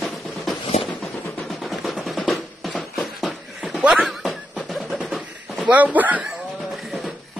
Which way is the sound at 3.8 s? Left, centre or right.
Centre.